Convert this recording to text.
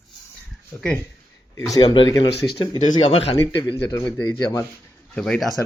ওকে, এই হচ্ছে আমরা এখানের সিস্টেম। এটা হচ্ছে আমার খানির টেবিল, যেটার মধ্যে এই যে আমার ফেভারিট আচার।